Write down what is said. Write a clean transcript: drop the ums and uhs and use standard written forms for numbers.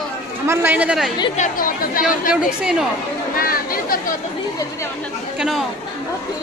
আমার লাইনে দাঁড়াই। কেউ ঢুকছে না কেন?